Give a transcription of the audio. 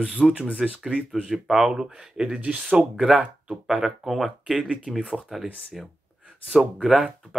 Nos últimos escritos de Paulo, ele diz: sou grato para com aquele que me fortaleceu. Sou grato.